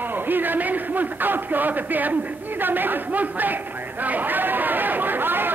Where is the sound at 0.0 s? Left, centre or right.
Right.